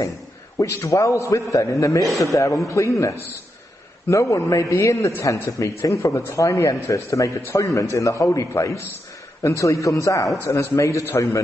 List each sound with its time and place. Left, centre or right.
0.6 s a man's voice: left
2.0 s a man's voice: centre
2.3 s a man's voice: left